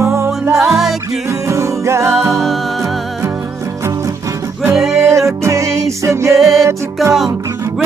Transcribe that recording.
Like you, God. Greater things have yet to come.